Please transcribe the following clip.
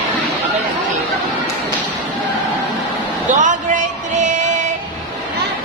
Go, grade 3!